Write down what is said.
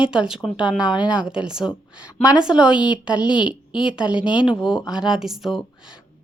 తలుచుకుంటున్నావని నాకు తెలుసు. మనసులో ఈ తల్లినే నువ్వు ఆరాధిస్తూ.